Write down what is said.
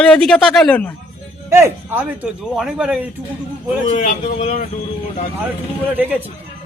এদিকে তাকাইলো না। এই আমি তো অনেকবার এই টুকু টুকু বলেছি, আর টুকু বলে ডেকেছি।